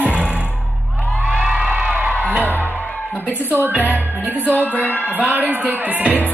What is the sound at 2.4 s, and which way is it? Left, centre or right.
Music, left.